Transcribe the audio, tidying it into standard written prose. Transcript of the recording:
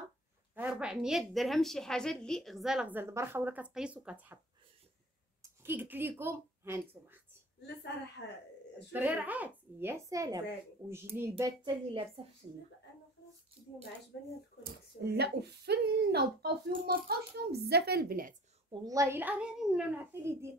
غير 400 درهم، شي حاجة اللي غزاله غزاله. دابا راه خوله كتقيس وكتحط كي قلت لكم. ها أنتم أختي. لا صراحة. الدريرعات يا سلام، وجليبات حتى اللي لابسه فنه. أنا خلاص ديما عجباني هاد ال collection. لا وفنه، وبقاو فيهم ما بقاوش فيهم بزاف البنات والله. الا أنا نعطي les.